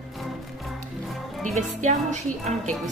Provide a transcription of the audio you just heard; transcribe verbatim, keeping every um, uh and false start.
Rivestiamoci anche qui.